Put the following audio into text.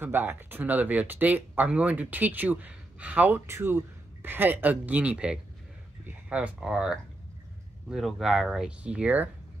Welcome back to another video. Today I'm going to teach you how to pet a guinea pig. We have our little guy right here.